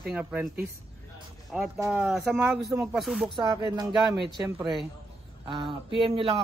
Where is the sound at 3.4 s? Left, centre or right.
Centre.